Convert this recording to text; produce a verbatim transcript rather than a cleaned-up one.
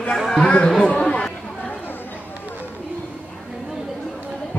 Không được đánh lộn.